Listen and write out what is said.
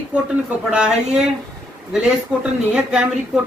Cotton कपड़ा है ये, ग्लेस कॉटन नहीं है, कैमरिक कॉटन।